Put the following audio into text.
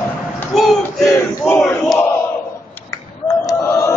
Путін хуйло!